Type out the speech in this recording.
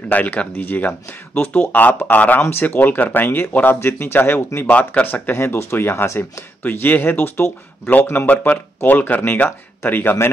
Dial कर दीजिएगा। दोस्तों आप आराम से कॉल कर पाएंगे और आप जितनी चाहे उतनी बात कर सकते हैं दोस्तों यहाँ से। तो ये है दोस्तों ब्लॉक नंबर पर कॉल करने का तरीका। मैंने